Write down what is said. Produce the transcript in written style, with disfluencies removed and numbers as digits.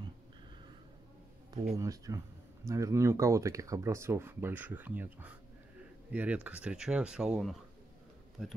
Полностью. Наверное, ни у кого таких образцов больших нету. Я редко встречаю в салонах. Поэтому.